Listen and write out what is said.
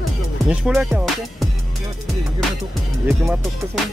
Nechi pul ekan, aka? 29 ming.